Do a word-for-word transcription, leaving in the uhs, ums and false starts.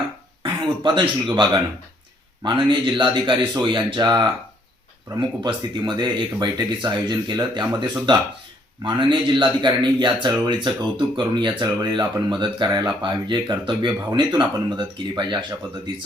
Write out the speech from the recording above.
उत्पादन शुल्क विभागानं माननीय जिल्हाधिकारी सो यांच्या प्रमुख उपस्थितीमध्ये एक बैठकीचं आयोजन केलं. त्यामध्ये सुद्धा माननीय जिल्हाधिकाऱ्यांनी या चळवळीचं कौतुक करून या चळवळीला आपण मदत करायला पाहिजे, कर्तव्य भावनेतून आपण मदत केली पाहिजे अशा पद्धतीचं.